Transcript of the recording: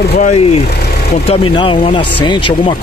Vai contaminar uma nascente, alguma